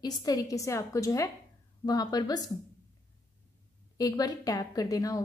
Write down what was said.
इस तरीके से आपको जो है वहाँ पर बस एक बार टैप कर देना होगा।